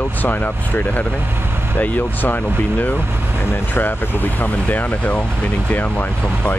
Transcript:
Yield sign up straight ahead of me. That yield sign will be new, and then traffic will be coming down a hill, meaning down Limecombe Pike.